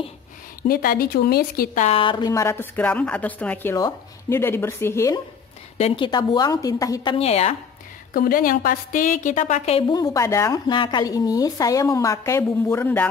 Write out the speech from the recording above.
Ini tadi cumi sekitar 500 gram atau setengah kilo. Ini udah dibersihin dan kita buang tinta hitamnya ya. Kemudian yang pasti kita pakai bumbu padang. Nah, kali ini saya memakai bumbu rendang.